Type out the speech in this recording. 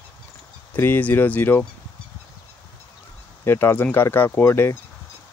300। ये torsion car का code है।